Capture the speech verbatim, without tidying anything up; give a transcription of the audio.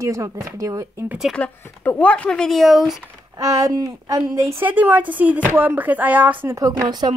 Videos, not this video in particular, but watch my videos. Um, and they said they wanted to see this one because I asked in the Pokemon Sun.